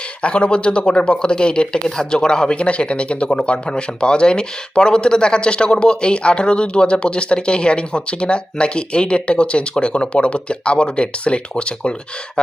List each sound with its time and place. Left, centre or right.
0.2 s speech: left